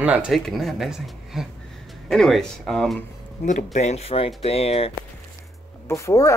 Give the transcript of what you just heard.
I'm not taking that, is it? Anyways, little bench right there. Before